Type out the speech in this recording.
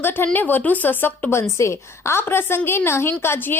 સંગઠનને વધુ સશક્ત બનશે. આ પ્રસંગે નહીન કાજીએ.